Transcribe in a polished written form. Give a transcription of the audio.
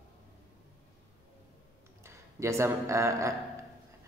जैसे हम।